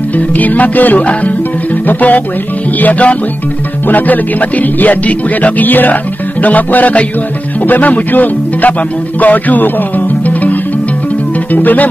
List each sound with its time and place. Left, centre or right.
0.4 s music: left
11.5 s music: left